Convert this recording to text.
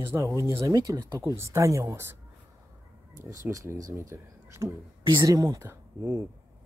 Не знаю, вы не заметили, такое здание у вас? В смысле не заметили? Что это? Без ремонта. Ну,